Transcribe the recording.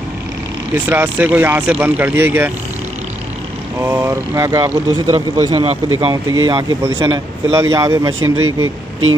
इस रास्ते को यहाँ से बंद कर दिया गया है। और मैं अगर आपको दूसरी तरफ की पोजीशन में आपको दिखाऊं तो ये यहाँ की पोजीशन है। फ़िलहाल यहाँ पे मशीनरी कोई टीम।